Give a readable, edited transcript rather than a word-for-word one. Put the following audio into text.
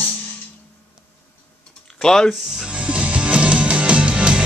Close.